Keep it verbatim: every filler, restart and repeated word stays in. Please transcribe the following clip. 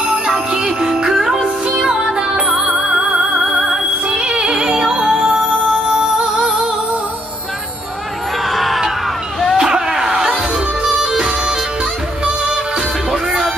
なき黒潮だましよ。